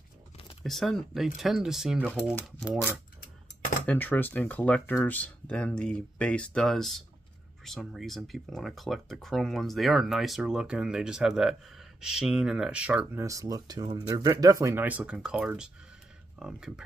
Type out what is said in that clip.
They tend to seem to hold more interest in collectors than the base does. For some reason, people want to collect the chrome ones. They are nicer looking. They just have that sheen and that sharpness look to them. They're definitely nice looking cards compared.